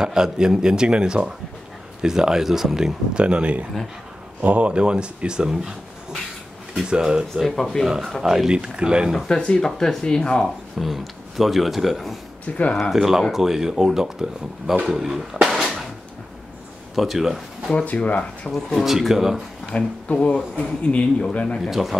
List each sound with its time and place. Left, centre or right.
0.0 s speech: centre
7.4 s speech: centre
8.2 s speech: centre
9.3 s speech: left
9.6 s speech: centre
10.4 s speech: centre
12.5 s speech: left
12.9 s speech: centre
15.4 s a sound: centre
16.9 s speech: centre
17.6 s speech: left
18.5 s speech: centre
19.7 s speech: left
21.5 s speech: centre